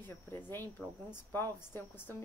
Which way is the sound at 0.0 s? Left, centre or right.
Left.